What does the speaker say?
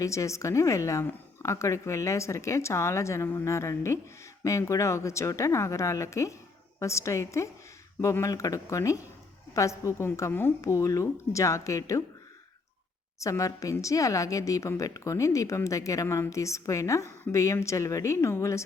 చేసుకొని వెళ్ళాము. అక్కడికి వెళ్ళేసరికి చాలా జనం ఉన్నారండి. మేము కూడా ఒక చోట నాగరాళ్ళకి ఫస్ట్ అయితే బొమ్మలు కడుక్కొని పసుపు, కుంకుమ, పూలు, జాకెటు సమర్పించి అలాగే దీపం పెట్టుకొని దీపం దగ్గర మనం తీసుకుపోయిన బియ్యం చెలవడి, నువ్వుల.